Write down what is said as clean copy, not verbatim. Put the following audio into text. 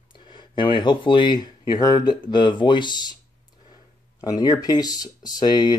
Anyway, hopefully you heard the voice on the earpiece say